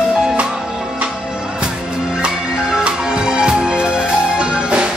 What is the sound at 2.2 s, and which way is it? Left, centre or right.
Music, centre.